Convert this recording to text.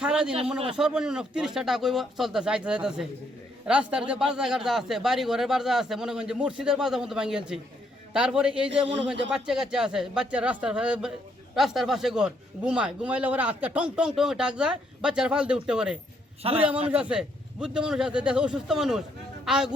সারাদিন মনে করেন সর্বনিম্ন 30টা টাকা চলতেছে, আইতে যাইতেছে। রাস্তার যে বাজার যা আছে, বাড়ি ঘরের বাজা আছে, মনে করেন যে মসজিদের বাজার মতো ভাঙিয়েছি। তারপরে এই যে মনে করেন যে বাচ্চা কাচ্চা আছে, বাচ্চার রাস্তার পাশে ঘর, ঘুমাইলে পরে আজকে টং টং টং টাক যায়, বাচ্চার ফাল দিয়ে উঠতে পারে। বুড়া মানুষ আছে, বুদ্ধ মানুষ আছে, দেশ অসুস্থ মানুষ আর।